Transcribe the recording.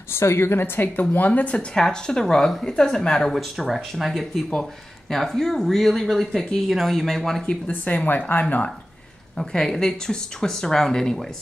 So you're going to take the one that's attached to the rug. It doesn't matter which direction. I get people, now if you're really, really picky, you may want to keep it the same way. I'm not. Okay, they just twist around anyways.